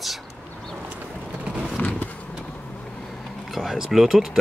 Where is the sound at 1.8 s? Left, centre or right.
Left.